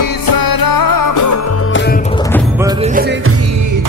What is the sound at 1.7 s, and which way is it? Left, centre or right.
Music, left.